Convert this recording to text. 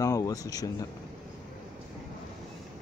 然后我是全的。